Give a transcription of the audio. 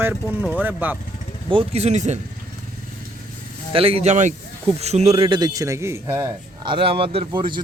পণ্য, ওরে বাপ, বহুত কিছু নিছেন। তাহলে কি জামাই খুব সুন্দর রেটে দিচ্ছে নাকি? হ্যাঁ, আরে আমাদের পরিচিত।